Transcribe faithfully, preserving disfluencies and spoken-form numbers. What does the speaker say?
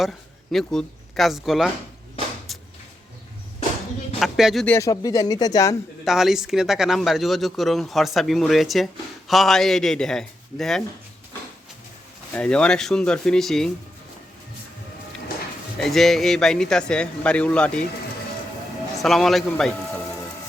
নিখুঁত কাজগুলা। আপনি যদি এসব ডিজাইন নিতে চান, তাহলে স্ক্রিনে থাকা নাম্বারে যোগাযোগ করুন। হোয়াটসঅ্যাপ, ইমো রয়েছে। হ্যাঁ হ্যাঁ এইটা এইটা, হ্যাঁ, দেখেন, এই যে অনেক সুন্দর ফিনিশিং। এই যে এই ভাই নিতেছে, বাড়ি উল্লাটি। সালাম আলাইকুম ভাই।